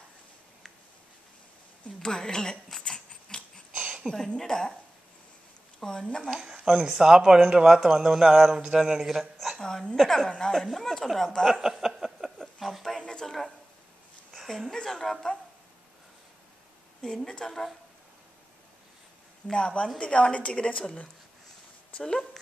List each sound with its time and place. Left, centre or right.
2.0 s a woman's voice: centre
3.3 s a sound: left
4.1 s a woman's voice: right
4.4 s a woman's voice: centre
5.8 s speech: centre
6.3 s speech: centre
9.2 s a sound: centre
9.6 s a woman's voice: centre
11.6 s a sound: centre
13.0 s a sound: centre
14.3 s a woman's voice: centre
17.0 s a woman's voice: left
19.4 s a woman's voice: left